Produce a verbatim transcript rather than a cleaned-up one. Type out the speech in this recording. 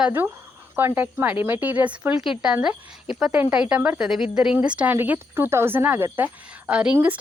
ಆದರೂ ಕಾಂಟ್ಯಾಕ್ಟ್ ಮಾಡಿ. Materials full kit ಅಂದರೆ ಇಪ್ಪತ್ತೆಂಟು ಐಟಮ್ ಬರ್ತದೆ. ವಿತ್ ರಿಂಗ್ ಸ್ಟ್ಯಾಂಡಿಗೆ ಟೂ ತೌಸಂಡ್ ಆಗುತ್ತೆ. ರಿಂಗ್.